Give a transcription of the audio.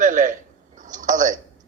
അല്ലേ? അതെ.